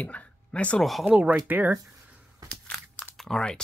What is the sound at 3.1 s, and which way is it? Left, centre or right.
Speech, centre.